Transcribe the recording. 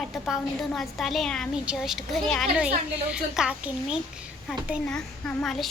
आता 1:45 वाजत आले. आम्ही जस्ट घरी आलोय, काकीन मी. आता ना आम्हाला.